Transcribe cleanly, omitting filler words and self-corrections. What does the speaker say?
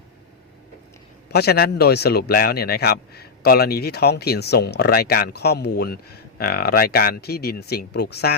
เพราะฉะนั้นโดยสรุปแล้วเนี่ยนะครับ กรณีที่ท้องถิ่นส่งรายการข้อมูล รายการที่ดินสิ่งปลูกสร้าง